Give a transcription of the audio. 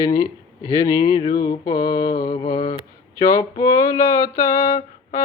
হে Nirupama চপলতা।